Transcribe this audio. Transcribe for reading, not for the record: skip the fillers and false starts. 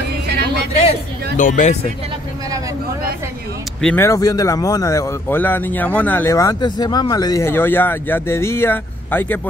Dos veces. La primera vez, dos veces. Primero fui donde la mona, hola niña mona, levántese mamá, le dije yo, ya es de día, hay que poner.